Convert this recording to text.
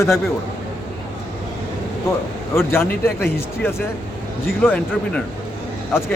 থাকবে ওরা। তো ওর জার্নিটা একটা হিস্ট্রি আছে, যেগুলো এন্টারপ্রিনার আজকে।